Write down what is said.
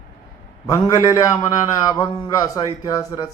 भंगलेल्या मनानं अभंग असा इतिहास.